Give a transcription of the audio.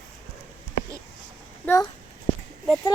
இதோ. வெத்தலை.